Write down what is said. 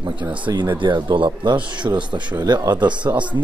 Makinesi, yine diğer dolaplar. Şurası da şöyle adası. Aslında